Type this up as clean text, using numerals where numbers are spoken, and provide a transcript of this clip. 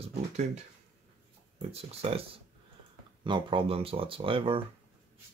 Booted with success, no problems whatsoever.